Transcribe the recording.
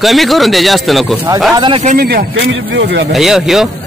कमी करून द्या, जास्त नको. दादा नाही, कमी द्या, कमी देऊ दादा. यो यो.